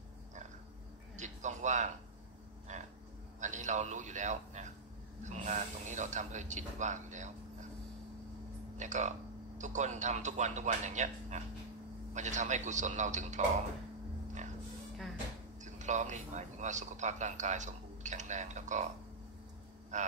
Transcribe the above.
จิตว่างๆอันนี้เรารู้อยู่แล้วนะ ทำงานตรงนี้เราทำด้วยจิตว่างอยู่แล้วนะ เนี่ยก็ทุกคนทำทุกวันทุกวันอย่างเงี้ยนะ มันจะทำให้กุศลเราถึงพร้อม นะ ถึงพร้อมนี่หมายถึงว่าสุขภาพร่างกายสมบูรณ์แข็งแรงแล้วก็